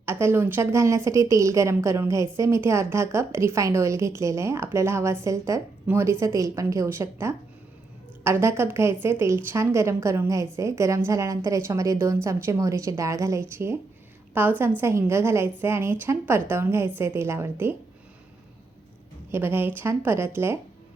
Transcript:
आता लोणच्यात घालण्यासाठी तेल गरम करून घ्यायचं आहे. मी इथे अर्धा cup refined oil घेतलेलं आहे. आपल्याला हवं असेल तर मोहरीचं तेल पण घेऊ शकता. अर्धा कप घ्यायचे, तेल छान गरम करून घ्यायचे. गरम झाल्यानंतर याच्यामध्ये 2 चमचे मोहरीची डाळ घालायची आहे, पाव चमचा हिंग घालायचं आहे आणि छान परतवून घ्यायचं आहे तेलावरती. हे बघा, हे छान परतलं आहे.